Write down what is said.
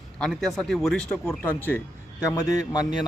आणि त्यासाठी वरिष्ठ कोर्टांचे, त्यामध्ये माननीय.